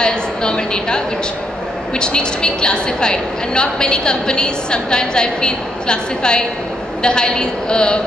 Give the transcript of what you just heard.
As normal data, which needs to be classified, and not many companies sometimes I feel classify the highly